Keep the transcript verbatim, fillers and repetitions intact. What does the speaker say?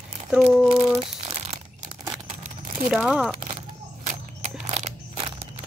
Terus tidak.